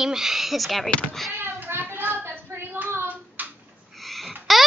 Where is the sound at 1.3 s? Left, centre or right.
Right.